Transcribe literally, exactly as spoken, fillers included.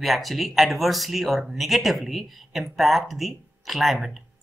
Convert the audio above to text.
We actually adversely or negatively impact the climate.